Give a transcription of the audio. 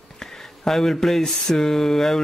I will